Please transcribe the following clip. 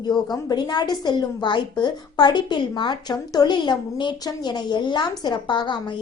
யோகம், வெளிநாடு செல்லும் வாய்ப்பு, படிப்பில் மாற்றம், தொழில முன்னேற்றம் என எல்லாம் சிறப்பாக அமையும்.